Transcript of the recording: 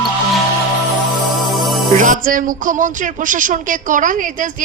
রাজ্যের মুখ্যমন্ত্রীর প্রশাসনকে কড়া নির্দেশ।